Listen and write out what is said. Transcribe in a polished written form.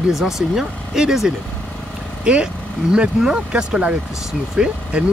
Des enseignants et des élèves. Et maintenant, qu'est-ce que la rectrice nous fait? Elle nous